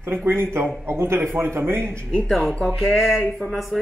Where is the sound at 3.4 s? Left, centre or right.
Left.